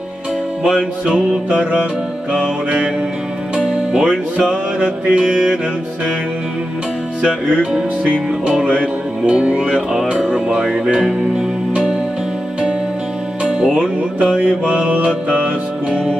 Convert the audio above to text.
Vain sulta rakkauden voin saada, tiedän sen, sä yksin olet mulle armainen. On taivaalla taas kuu.